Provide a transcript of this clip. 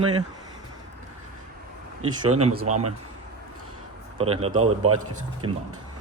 І щойно ми з вами переглядали батьківську кімнату.